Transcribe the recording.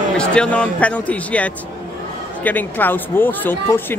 We're still not on penalties yet. It's getting close. Walsall pushing.